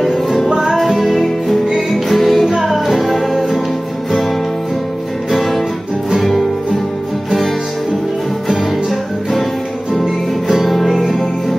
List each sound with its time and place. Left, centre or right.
0.0 s music: centre
5.3 s music: centre
10.5 s music: centre